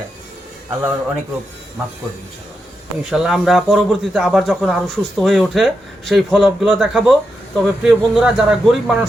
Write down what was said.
আল্লাহ অনেক রোগ মাফ করবে ইনশাল্লাহ। ইনশাল্লাহ আমরা পরবর্তীতে আবার যখন আরও সুস্থ হয়ে ওঠে সেই ফলআপগুলো দেখাবো। তবে প্রিয় বন্ধুরা, যারা গরিব মানুষ।